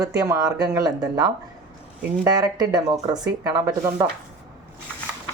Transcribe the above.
മാർഗങ്ങൾ എന്തെല്ലാം, indirect democracy കാണാൻ പറ്റുന്നുണ്ടോ?